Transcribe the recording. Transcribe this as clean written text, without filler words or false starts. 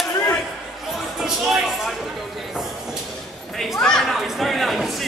Hey, he's starting out, he's starting out. You can see.